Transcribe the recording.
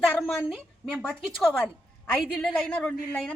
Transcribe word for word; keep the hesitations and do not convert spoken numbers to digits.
ధర్మాన్ని మేము బతికించుకోవాలి. ఐదు ఇళ్ళైనా రెండు ఇళ్ళు అయినా.